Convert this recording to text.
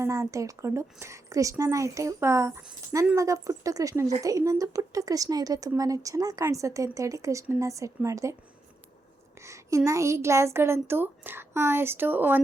ಅಂತ ಹೇಳ್ಕೊಂಡು ಕೃಷ್ಣನ ಇಟ್ಟೆ. ನನ್ನ ಮಗ ಪುಟ್ಟ ಕೃಷ್ಣನ ಜೊತೆ ಇನ್ನೊಂದು ಪುಟ್ಟ ಕೃಷ್ಣ ಇದ್ದರೆ ತುಂಬಾ ಚೆನ್ನಾಗಿ ಕಾಣಿಸುತ್ತೆ ಅಂತೇಳಿ ಕೃಷ್ಣನ ಸೆಟ್ ಮಾಡಿದೆ. ಇನ್ನು ಈ ಗ್ಲಾಸ್ಗಳಂತೂ ಎಷ್ಟು.